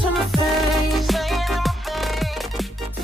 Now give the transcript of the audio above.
To my face.